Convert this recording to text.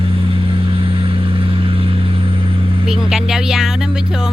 วิ่งกันยาวๆท่านผู้ชม